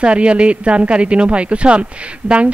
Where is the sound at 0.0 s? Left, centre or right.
Right.